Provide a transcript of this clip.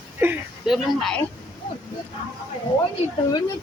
เดินไปทางไหน โอ้ยนี่ตื่น